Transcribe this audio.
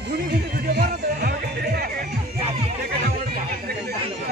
घूमी घूमी वीडियो।